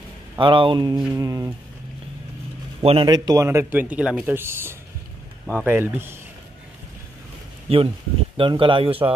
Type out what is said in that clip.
Around 100 to 120 kilometers, mga ka-LB. Yun, ganun kalayo sa